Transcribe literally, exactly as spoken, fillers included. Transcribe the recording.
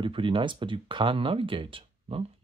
Pretty, pretty nice, but you can't navigate. No?